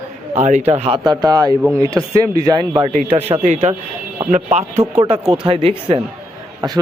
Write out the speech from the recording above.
আর এটার হাতাটা এবং এটা same design, but এটার সাথে এটার আপনার পার্থক্যটা কোথায় দেখছেন? আসলে।